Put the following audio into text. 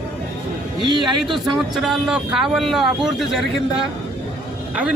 ఈ 5 సంవత్సరాల్లో కావల్లో అభివృద్ధి జరిగిందా?